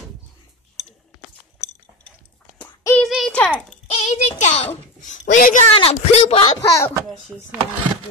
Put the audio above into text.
Easy turn, easy go. We're gonna poop our po. That's just how.